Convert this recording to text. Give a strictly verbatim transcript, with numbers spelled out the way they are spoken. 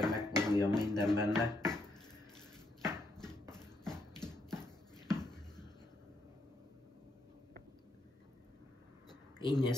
Megpuhuljon minden benne. Így néz.